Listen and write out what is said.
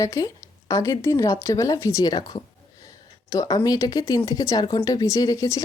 এটাকে আগের দিন রাত্রেবেলা ভিজিয়ে রাখো। তো আমি এটাকে 3 থেকে 4 ঘন্টা ভিজিয়ে রেখেছিলাম।